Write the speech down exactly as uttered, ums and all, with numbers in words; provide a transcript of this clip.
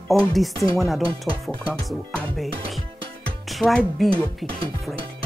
All this thing when I don talk for ground so, abeg, try be your pikin friend.